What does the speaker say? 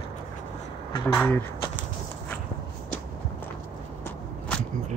Дверь.